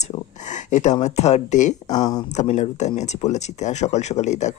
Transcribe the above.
এটা আমার third day তামিলনাড়ুতে আমি আছি পোল্লাচিতে। আর সকাল সকালেই দেখো।